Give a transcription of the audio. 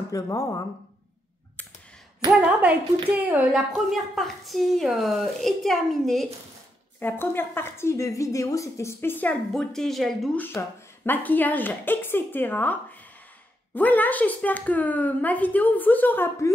Simplement, hein. Voilà, bah écoutez, la première partie est terminée. La première partie de vidéo, c'était spécial beauté, gel douche, maquillage, etc. Voilà, j'espère que ma vidéo vous aura plu.